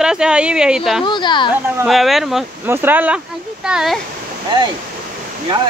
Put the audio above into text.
Gracias ahí, viejita. Voy a ver, mostrarla. Aquí está, ¿ves? Hey, mira.